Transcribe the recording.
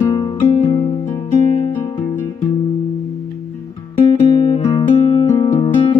(no speech)